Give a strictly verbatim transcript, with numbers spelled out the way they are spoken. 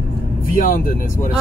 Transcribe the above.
Vianden is what it's